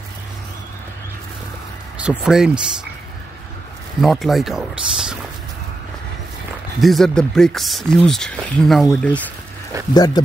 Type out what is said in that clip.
So friends, not like ours. These are the bricks used nowadays that the